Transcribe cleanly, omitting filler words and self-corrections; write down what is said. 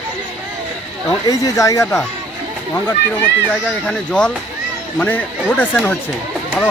এবং এই যে জায়গাটা গঙ্গার তীরবর্তী জায়গা, এখানে জল মানে রোটেশন হচ্ছে ভালো।